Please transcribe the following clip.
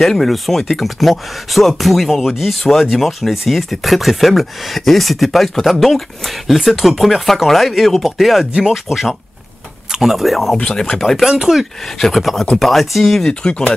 Mais le son était complètement soit pourri vendredi, soit dimanche, on a essayé, c'était très très faible et c'était pas exploitable. Donc cette première FAQ en live est reportée à dimanche prochain. En plus, on a préparé plein de trucs. J'ai préparé un comparatif, des trucs qu'on a.